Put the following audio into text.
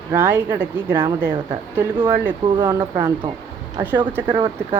రాయగడకి గ్రామదేవత. తెలుగు వాళ్ళు ఎక్కువగా ఉన్న ప్రాంతం. అశోక చక్రవర్తి.